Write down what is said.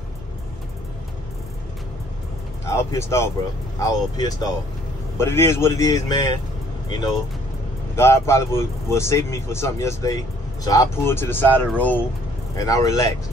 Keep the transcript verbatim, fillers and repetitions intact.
I was pissed off, bro. I was pissed off. But it is what it is, man. You know, God probably will, will save me for something yesterday. So I pulled to the side of the road and I relaxed.